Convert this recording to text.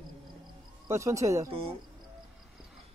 55-6 हजार। तो।